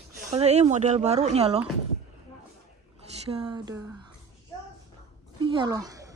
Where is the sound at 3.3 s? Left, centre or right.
Centre.